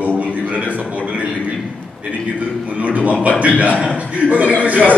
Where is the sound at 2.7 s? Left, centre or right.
Right.